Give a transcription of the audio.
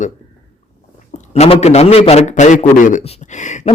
நமக்கு நன்மை பயக்கூடியது.